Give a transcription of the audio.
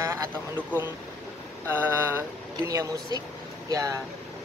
Atau mendukung dunia musik ya.